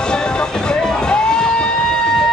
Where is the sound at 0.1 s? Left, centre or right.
Centre.